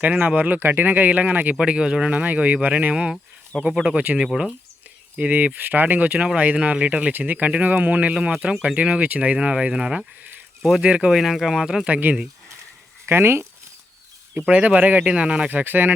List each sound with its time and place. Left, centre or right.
0.0 s speech: right
1.5 s speech: centre
2.9 s speech: centre
11.2 s speech: centre
11.9 s speech: right
13.1 s speech: right
14.5 s speech: right
15.4 s speech: right